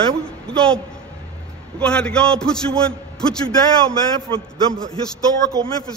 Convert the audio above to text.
Man, we're gonna have to go and put you down, man, from them historical Memphis.